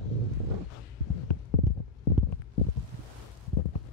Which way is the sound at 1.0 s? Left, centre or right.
Left.